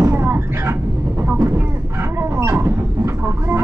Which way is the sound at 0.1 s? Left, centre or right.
Right.